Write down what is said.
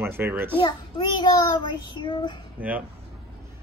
My favorites. Yeah, Rita right here. Yep.